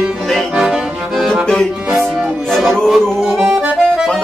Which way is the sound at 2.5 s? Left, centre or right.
Centre.